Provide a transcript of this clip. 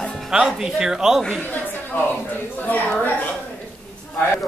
I'll be here all week. Oh, okay.